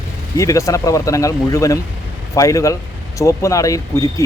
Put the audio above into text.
ഈ വികസന പ്രവർത്തനങ്ങൾ മുഴുവനും ഫയലുകൾ ചുവപ്പ് നാടയിൽ കുരുക്കി.